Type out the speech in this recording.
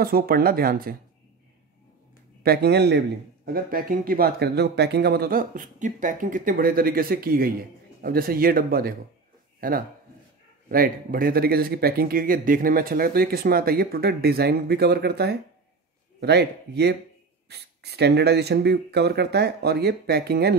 बस वो पढ़ना ध्यान से। Packing and labelling, अगर पैकिंग की बात करें तो देखो पैकिंग का मतलब होता है उसकी पैकिंग कितने बड़े तरीके से की गई है। अब जैसे ये डब्बा देखो, है ना, राइट, बढ़िया तरीके से इसकी पैकिंग की गई है, देखने में अच्छा लगा, तो ये किस में आता है, ये प्रोडक्ट डिज़ाइन भी कवर करता है, राइट, ये स्टैंडर्डाइजेशन भी कवर करता है और ये पैकिंग एंड।